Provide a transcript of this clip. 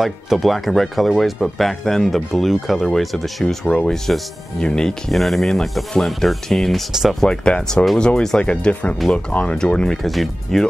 Like the black and red colorways, but back then the blue colorways of the shoes were always just unique, you know what I mean? Like the Flint 13s, stuff like that. So it was always like a different look on a Jordan because you'd